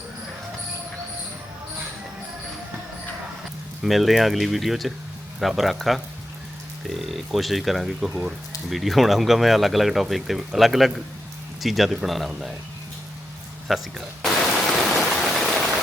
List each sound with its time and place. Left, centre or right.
3.8 s speech: centre
13.7 s speech: centre
14.5 s stream: centre